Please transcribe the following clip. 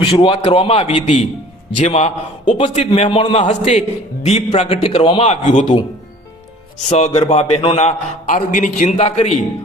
શરૂઆત કરવામાં આવી હતી, જેમાં ઉપસ્થિત મહેમાનોના હસ્તે દીપ પ્રાગટ્ય કરવામાં આવ્યું હતું. સગર્ભા બહેનોના આરોગ્યની ચિંતા કરી.